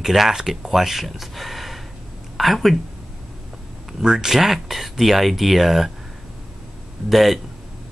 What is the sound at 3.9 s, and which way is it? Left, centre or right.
Speech, centre.